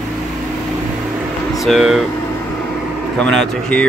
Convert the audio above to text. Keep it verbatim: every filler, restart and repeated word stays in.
So coming out to here.